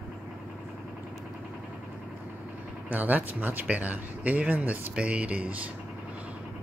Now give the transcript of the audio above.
Now that's much better. Even the speed is.